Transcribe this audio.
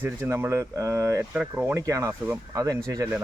അനുസരിച്ച് നമ്മൾ എത്ര ക്രോണിക്കാണ് അസുഖം അതനുസരിച്ചല്ലേ.